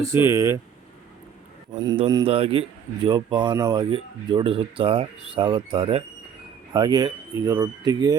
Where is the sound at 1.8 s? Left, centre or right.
Centre.